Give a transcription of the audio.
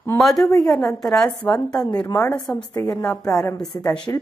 ಮದುವೆಯ ನಂತರ ಸ್ವಂತ ನಿರ್ಮಾಣ ಸಂಸ್ಥೆಯನ್ನ ಪ್ರಾರಂಭಿಸಿದ.